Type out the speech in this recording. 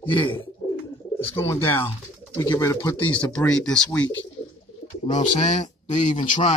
Yeah, it's going down. We get ready to put these to breed this week. You know what I'm saying? They even trying.